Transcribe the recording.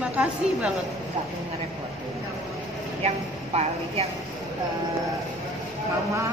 Terima kasih banget. Nggak mau ngerepotin. Yang paling Mama.